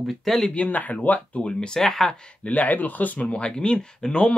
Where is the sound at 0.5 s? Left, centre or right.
Left.